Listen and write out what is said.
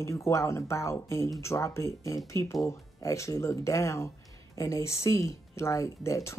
You go out and about and you drop it and people actually look down and they see like that.